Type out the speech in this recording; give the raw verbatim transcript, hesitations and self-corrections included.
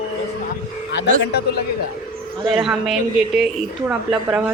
आधा घंटा तो लगेगा. तर हा मेन गेट आहे, इथून आपला प्रवास.